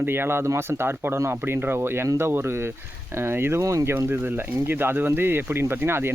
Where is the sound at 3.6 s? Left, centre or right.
Right.